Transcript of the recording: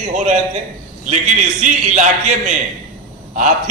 हो रहे थे, लेकिन इसी इलाके में आप।